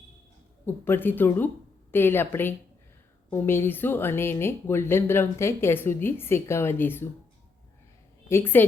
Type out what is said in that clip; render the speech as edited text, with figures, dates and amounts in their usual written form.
ઉપરથી થોડું તેલ આપણે ઉમેરીશું અને એને ગોલ્ડન બ્રાઉન થાય ત્યાં સુધી શેકાવા દઈશું. એક સાઈડ.